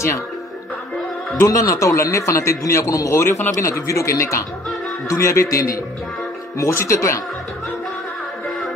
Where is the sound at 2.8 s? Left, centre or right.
Left.